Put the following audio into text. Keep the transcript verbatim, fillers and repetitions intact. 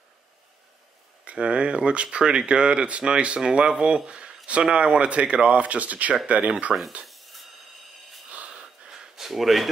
Okay, it looks pretty good. It's nice and level. So now I want to take it off just to check that imprint. So what I